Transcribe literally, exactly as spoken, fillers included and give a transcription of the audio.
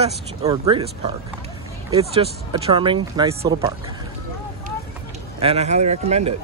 Best or greatest park. It's just a charming, nice little park. And I highly recommend it.